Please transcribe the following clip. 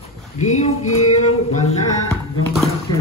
Giw-giw, wala.